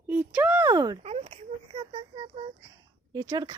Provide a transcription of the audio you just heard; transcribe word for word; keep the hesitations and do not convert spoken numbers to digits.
এঁচোড়। আমি খাবো খাবো খাবো। এঁচোড়।